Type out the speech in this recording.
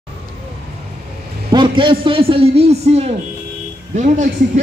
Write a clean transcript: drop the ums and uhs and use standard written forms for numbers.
Porque esto es el inicio de una exigencia.